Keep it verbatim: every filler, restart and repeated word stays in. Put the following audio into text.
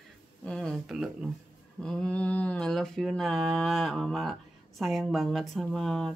Hmm, peluk lu. Hmm, I love you, Nak. Mama sayang banget sama.